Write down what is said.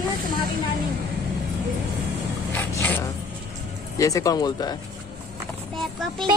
तुम्हारी नानी। अच्छा, ये ऐसे कौन बोलता है? Peppa Pig.